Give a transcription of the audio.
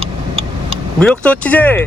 বিরক্ত হচ্ছি যে।